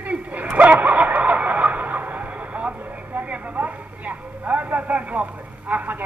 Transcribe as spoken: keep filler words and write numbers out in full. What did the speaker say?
Niet. Ik zeg even wat? Ja. Ja, dat zijn klanten. Ach, maar.